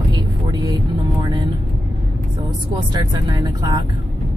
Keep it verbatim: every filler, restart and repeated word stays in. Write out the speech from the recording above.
eight forty-eight in the morning. So school starts at nine o'clock.